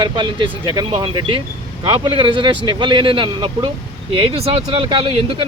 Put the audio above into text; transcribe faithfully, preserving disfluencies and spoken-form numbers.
పరిపాలన చేసిన జగన్మోహన్ రెడ్డి కాపులకు రిజర్వేషన్ ఇవ్వలేని అన్నప్పుడు ఈ ఐదు సంవత్సరాల కాలం ఎందుకని?